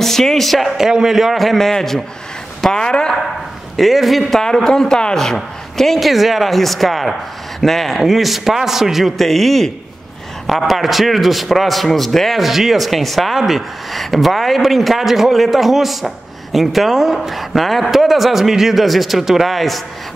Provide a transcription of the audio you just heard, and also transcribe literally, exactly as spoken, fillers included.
Consciência é o melhor remédio para evitar o contágio. Quem quiser arriscar, né, um espaço de U T I, a partir dos próximos dez dias, quem sabe, vai brincar de roleta russa. Então, né, todas as medidas estruturais